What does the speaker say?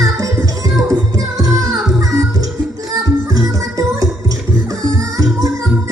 ไปเที่ยวนอกถ้ำเกือบพามนุษย์หามุดลง